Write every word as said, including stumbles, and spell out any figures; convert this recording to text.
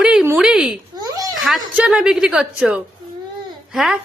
মুড়ি মুড়ি খাচ্ছ না বিক্রি করছো? হ্যাঁ।